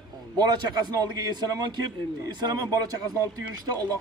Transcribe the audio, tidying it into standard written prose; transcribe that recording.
Bola chaqasini oldiga eson-omon kelib, eson-omon bola chaqasini olib yurishda Alloh.